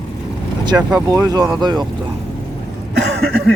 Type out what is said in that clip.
Cəbhə boyu zonada yoxdur.